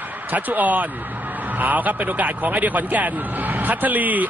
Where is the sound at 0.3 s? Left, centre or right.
Right.